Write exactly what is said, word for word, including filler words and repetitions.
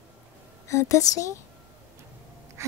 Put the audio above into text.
私。